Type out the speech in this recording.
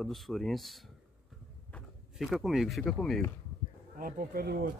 Do Surins. Fica comigo, fica comigo. Lá pro pé do outro.